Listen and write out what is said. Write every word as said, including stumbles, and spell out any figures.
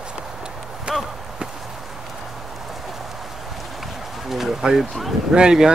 How you Randy behind.